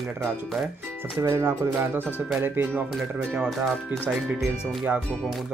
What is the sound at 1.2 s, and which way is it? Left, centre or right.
Speech, right.